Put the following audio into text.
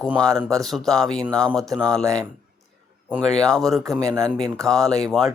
குமாரன், பரிசுத்த ஆவியின் நாமத்தினால உங்கள் யாவருக்கும் என் அன்பின் காலை வாழ்.